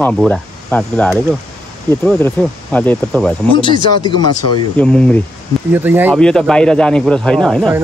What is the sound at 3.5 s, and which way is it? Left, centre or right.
Speech, centre.